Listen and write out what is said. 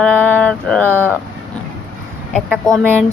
একটা কমেন্ট।